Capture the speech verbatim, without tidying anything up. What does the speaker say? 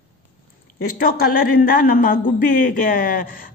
ಎಷ್ಟೋ ಕಲರಿಂದ ನಮ್ಮ ಗುಬ್ಬಿಗೆ.